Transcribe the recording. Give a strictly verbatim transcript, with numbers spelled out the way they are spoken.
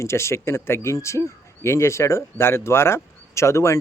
శక్తిని తగ్గించి ఏం చేశాడు? దాని ద్వారా చదువు.